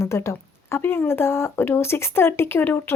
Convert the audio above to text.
കേട്ടോ. അപ്പോൾ ഞങ്ങളിതാ ഒരു 6:30-ക്ക് ഒരു